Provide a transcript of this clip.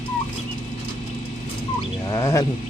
Ayan.